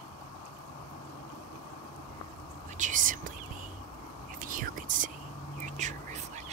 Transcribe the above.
Would you simply be if you could see your true reflection?